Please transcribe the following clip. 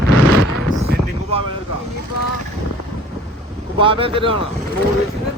കുബാബ കാണാം. 100.